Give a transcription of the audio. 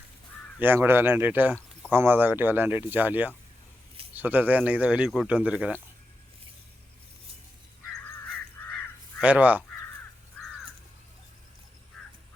என் கூட விளையாண்டுட்டு கோமாதா கட்டி விளையாண்டுட்டு ஜாலியாக சுற்றுறதுக்கு இன்றைக்கி தான் வெளியே கூப்பிட்டு வந்திருக்கிறேன். பைரவா.